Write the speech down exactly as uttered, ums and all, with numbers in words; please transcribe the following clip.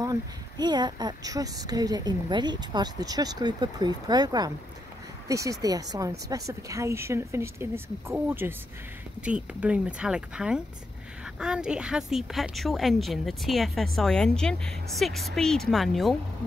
Here at Trust Skoda in Redditch, part of the Trust Group approved programme. This is the S-Line specification, finished in this gorgeous deep blue metallic paint, and it has the petrol engine, the T F S I engine, six-speed manual.